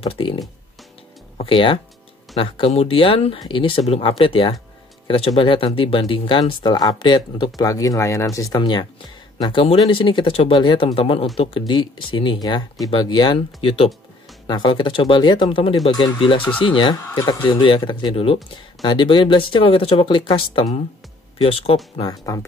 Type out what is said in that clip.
Seperti ini. Oke ya. Nah, kemudian ini sebelum update ya. Kita coba lihat nanti bandingkan setelah update untuk plugin layanan sistemnya. Nah, kemudian di sini kita coba lihat teman-teman untuk di sini ya, di bagian YouTube. Nah, kalau kita coba lihat teman-teman di bagian bilah sisinya, kita kecilin dulu ya, kita kecilin dulu. Nah, di bagian bilah sisinya kalau kita coba klik custom bioskop, nah.